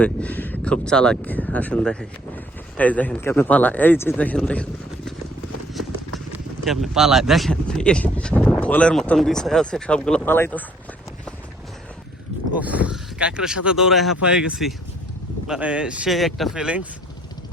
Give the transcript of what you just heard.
খুব চালাক। আসেন দেখাই। এই দেখেন কেমনে পালায়, এই যে দেখেন দেখেন কেমনে পালায় দেখেন, ফুলের মতন বিষয় আছে, সবগুলো পালাইতেছে। উফ, কাকড়ের সাথে দৌড়ায় হাঁপায়ে গেছি, মানে সে একটা ফিলিংস।